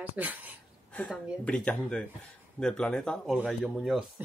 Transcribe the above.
Tú también. Brillante del planeta, Olga y yo Muñoz.